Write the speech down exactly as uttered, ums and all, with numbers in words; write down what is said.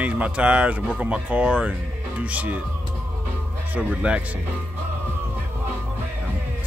My tires and work on my car and do shit. So relaxing. I'm